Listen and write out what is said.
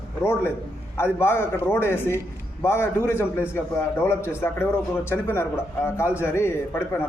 Road లేదు. అది బాగా అక్కడ రోడ్ వేసి బాగా టూరిజం ప్లేస్గా డెవలప్ చేస్తే అక్కడ ఎవరో ఒకరు చనిపోయినారు కూడా, కాలు జారి పడిపోయినారు.